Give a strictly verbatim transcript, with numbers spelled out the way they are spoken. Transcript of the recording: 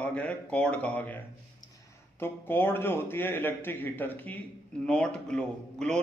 गया है, कॉर्ड कहा गया है। तो कॉर्ड जो होती है इलेक्ट्रिक हीटर की, not glow, glow.